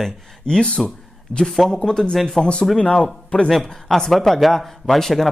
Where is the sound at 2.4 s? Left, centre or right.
Centre.